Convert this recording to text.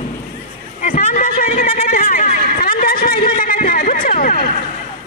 সালাম দেওয়ার সময় এদিকে তাকাইতে হয়, সালাম দেওয়ার সময় এদিকে তাকাইতে হয়, বুঝছো?